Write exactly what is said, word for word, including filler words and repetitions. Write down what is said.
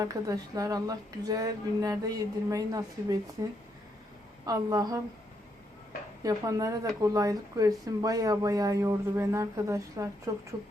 Arkadaşlar, Allah güzel günlerde yedirmeyi nasip etsin. Allah'ım yapanlara da kolaylık versin. Baya baya yordu beni arkadaşlar. Çok çok.